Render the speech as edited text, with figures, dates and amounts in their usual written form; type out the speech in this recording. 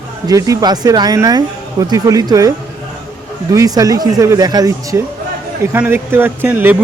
যেটি পাশের আয়নায় প্রতিফলিত হয়ে দুই শালিক হিসেবে দেখা দিচ্ছে। এখানে দেখতে পাচ্ছেন লেবু।